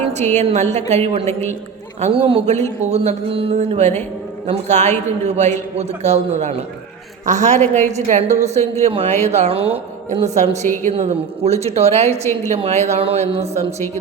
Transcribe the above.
ചെയ്യാൻ നല്ല കഴിവുണ്ടെങ്കിൽ അങ്ങ് മുകളിൽ പോകുന്നതിന് വരെ നമുക്ക് 1000 രൂപയിൽ ഒതുക്കാവുന്നതാണ്. ആഹാരം കഴിച്ച് 2 ദിവസമെങ്കിലും ആയതാണോ എന്ന് സംശയിക്കുന്നതും കുളിച്ചിട്ട് ഒരാഴ്ചയെങ്കിലും ആയതാണോ എന്ന് സംശയിക്കുന്നതും.